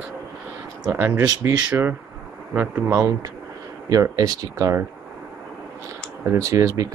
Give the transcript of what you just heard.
And just be sure not to mount your SD card, whether it's USB.